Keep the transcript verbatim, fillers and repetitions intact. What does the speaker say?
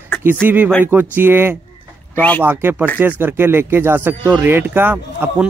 किसी भी भाई को चाहिए तो आप आके परचेज करके लेके जा सकते हो। रेट का अपन।